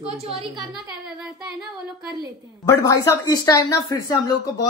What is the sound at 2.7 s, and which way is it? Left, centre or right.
Speech, centre.